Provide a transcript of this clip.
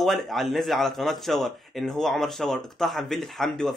على نزل على قناة شاور ان هو عمر شاور اقتحم فيلة حمدي.